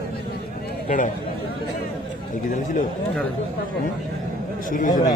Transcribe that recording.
কেডা? কি ছিল? শুরু হয়েছে।